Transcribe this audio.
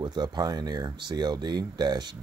With a Pioneer CLD-D.